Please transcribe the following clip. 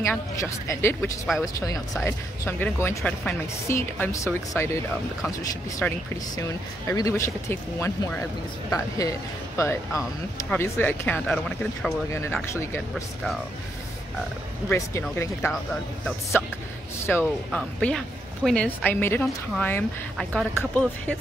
At just ended, which is why I was chilling outside. So I'm gonna go and try to find my seat. I'm so excited. The concert should be starting pretty soon. I really wish I could take one more at least that hit, but obviously I can't. I don't want to get in trouble again and actually get risk, you know, getting kicked out. That would suck. So, but yeah, point is, I made it on time. I got a couple of hits.